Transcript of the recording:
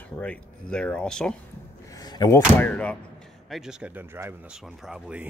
Right there also. And we'll fire it up. I just got done driving this one probably.